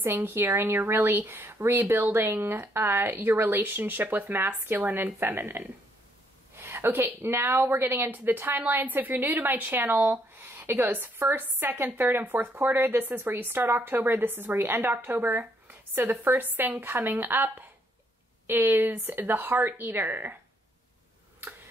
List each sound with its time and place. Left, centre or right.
0.0 s speech: right